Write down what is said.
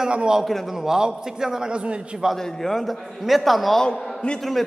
Andar no álcool, ele anda no álcool. Se quiser andar na gasolina aditivada, ele anda. Metanol, nitrometanol.